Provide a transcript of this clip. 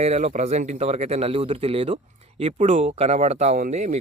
ఏరియాలో ప్రజెంట్ ఇంతవరకు అయితే నల్లి ఉధృతి లేదు, ఇప్పుడు కనబడతా ఉంది.